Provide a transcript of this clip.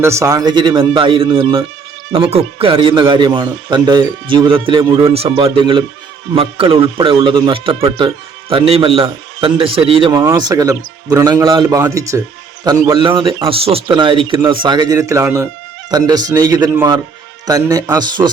സാഹചര്യം എന്തായിരുന്നു എന്ന് നമുക്കൊക്കെ അറിയുന്ന കാര്യമാണ്. തൻ്റെ ജീവിതത്തിലെ മുഴുവൻ സമ്പാദ്യങ്ങളും മക്കൾ ഉൾപ്പെടെ ഉള്ളത് നഷ്ടപ്പെട്ട്, തന്നെയുമല്ല തൻ്റെ ശരീരമാസകലം വ്രണങ്ങളാൽ ബാധിച്ച് താൻ വല്ലാതെ അസ്വസ്ഥനായിരിക്കുന്ന സാഹചര്യത്തിലാണ് തൻ്റെ സ്നേഹിതന്മാർ തന്നെ.